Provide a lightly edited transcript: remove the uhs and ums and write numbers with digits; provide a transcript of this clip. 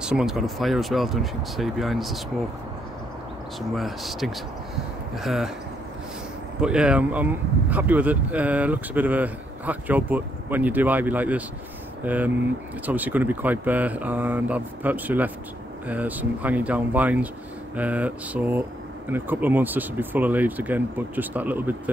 Someone's got a fire as well, don't you can see behind us the smoke somewhere stinks. But yeah, I'm happy with it. Looks a bit of a hack job, but when you do ivy like this, it's obviously going to be quite bare, and I've purposely left some hanging down vines, so in a couple of months this will be full of leaves again, but just that little bit.